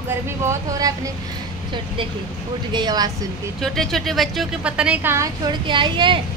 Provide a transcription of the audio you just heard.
गर्मी बहुत हो रहा है। अपने छोटे देखिए उठ गई आवाज़ सुन के, छोटे छोटे बच्चों के पता नहीं कहाँ छोड़ के आई है।